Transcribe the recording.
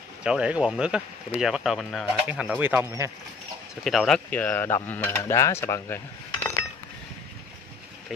Chỗ để cái bồn nước á, thì bây giờ bắt đầu mình tiến hành đổ bê tông rồi ha. Sau khi đào đất, đầm đá xà bần rồi. Thì